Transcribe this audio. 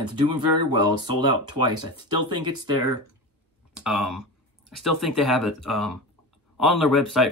It's doing very well. It's sold out twice. I still think it's there. I still think they have it on their website.